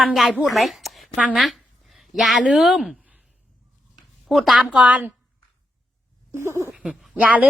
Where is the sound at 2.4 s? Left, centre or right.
Centre.